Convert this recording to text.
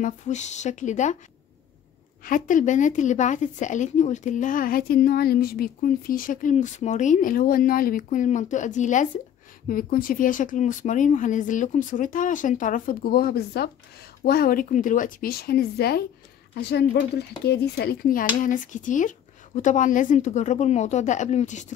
ما فيهوش الشكل ده. حتى البنات اللي بعتت سألتني قلت لها هاتي النوع اللي مش بيكون فيه شكل المسمارين، اللي هو النوع اللي بيكون المنطقة دي لزق ما بيكونش فيها شكل المسمارين، وهنزل لكم صورتها عشان تعرفوا تجيبوها بالظبط. وهوريكم دلوقتي بيشحن إزاي، عشان برضو الحكاية دي سألتني عليها ناس كتير، وطبعا لازم تجربوا الموضوع ده قبل ما تشتروا.